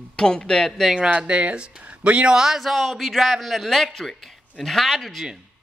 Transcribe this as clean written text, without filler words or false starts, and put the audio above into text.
Pump that thing right there. But you know, I's all be driving electric and hydrogen.